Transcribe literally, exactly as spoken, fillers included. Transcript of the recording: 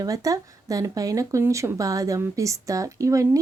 తర్వాత దానిపైన కొంచెం బాదం, పిస్తా ఇవన్నీ.